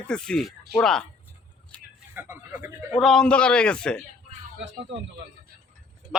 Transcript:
দেখতেছি পুরা পুরা অন্ধকার হয়ে গেছে। রাস্তা তো অন্ধকার।